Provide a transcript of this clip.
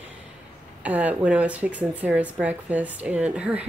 When I was fixing Sarah's breakfast, and her